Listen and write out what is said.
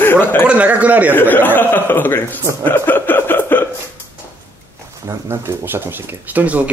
これ長くなるやつだから。わかりました。なんておっしゃってましたっけ？人に届け。